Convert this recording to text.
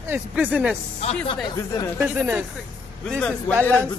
It's business. Business. Business. Business. This is balance.